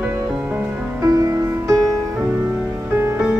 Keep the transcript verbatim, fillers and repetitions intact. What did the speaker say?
(no speech)